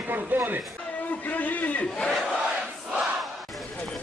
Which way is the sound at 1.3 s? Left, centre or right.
Left.